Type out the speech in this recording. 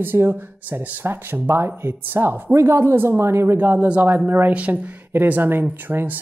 you satisfaction by itself, regardless of money, regardless of admiration. It is an intrinsic.